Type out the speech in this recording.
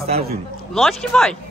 Tá, Júnior? Lógico que vai.